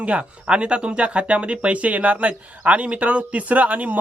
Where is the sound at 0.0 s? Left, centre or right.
Right.